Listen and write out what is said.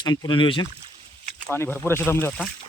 संपूर्ण नियोजन. पाणी भरपूर आहे शेतामध्ये आता.